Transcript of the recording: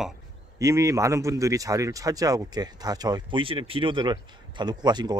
이미 많은 분들이 자리를 차지하고 이렇게 다 저 보이시는 비료들을 다 놓고 가신 거거든요.